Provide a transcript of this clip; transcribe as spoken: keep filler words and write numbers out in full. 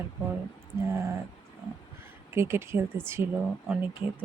তারপর ক্রিকেট খেলতেছিল অনেকে। তো।